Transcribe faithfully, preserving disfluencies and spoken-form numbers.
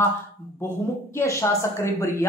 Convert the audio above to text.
ಬಹುಮುಖ್ಯ ಶಾಸಕರಿಬ್ಬರು.